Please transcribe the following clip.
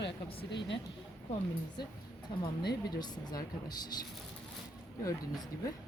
Ayakkabısıyla yine kombinizi tamamlayabilirsiniz arkadaşlar. Gördüğünüz gibi.